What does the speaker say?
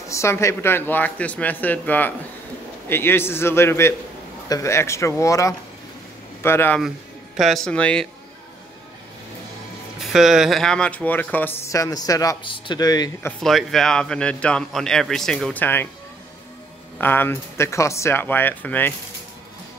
Some people don't like this method, but it uses a little bit of extra water. But personally, for how much water costs and the setups to do a float valve and a dump on every single tank, the costs outweigh it for me.